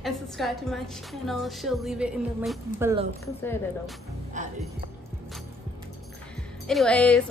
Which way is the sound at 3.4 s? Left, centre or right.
Centre.